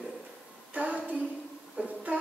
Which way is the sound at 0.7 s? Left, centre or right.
Right.